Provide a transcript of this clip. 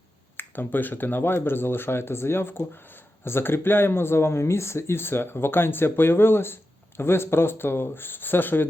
Там пишете на Viber, залишаєте заявку, закріпляємо за вами місце і все. Вакансія появилась, ви просто все, що від.